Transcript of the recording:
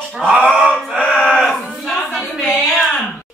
Schnauze!